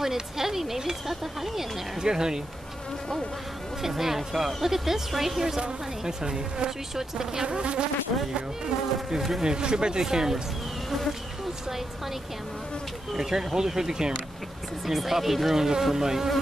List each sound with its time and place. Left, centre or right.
0.0 s speech: centre
2.0 s speech: right
3.8 s speech: centre
6.0 s speech: right
7.4 s insect: right
9.4 s speech: right
10.0 s speech: centre
10.9 s bee: centre
13.1 s speech: centre
14.9 s speech: centre